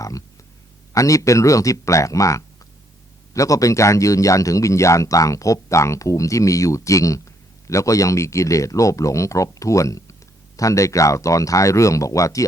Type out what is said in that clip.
3 อันนี้เป็นเรื่องที่แปลกมาก แล้วก็เป็นการยืนยันถึงวิญญาณต่างภพต่างภูมิที่มีอยู่จริง แล้วก็ยังมีกิเลสโลภหลงครบถ้วน ท่านได้กล่าวตอนท้ายเรื่องบอกว่าที่